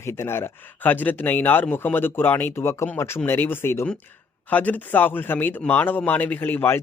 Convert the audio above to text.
வகித்தனர். ஹஜ்ரத் நயினார் முகமது குரானை துவக்கம் மற்றும் நிறைவு செய்தும், ஹஜ்ரத் சாகுல் ஹமீத் மாணவ மாணவிகளை வாழ்த்தி.